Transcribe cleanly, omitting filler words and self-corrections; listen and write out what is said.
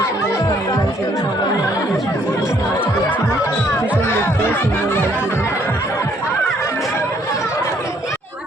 বেশ ভালো লাগছিল, সবাই এক ড্রেস পরে বেশ নাচ করছিল, ভীষণ দেখতেও সুন্দর লাগছিল।